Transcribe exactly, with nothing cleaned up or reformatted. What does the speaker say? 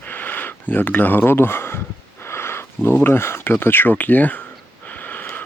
Як для городу. Добре, п'ятачок є.